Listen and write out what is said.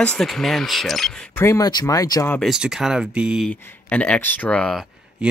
As the command ship, pretty much my job is to kind of be an extra,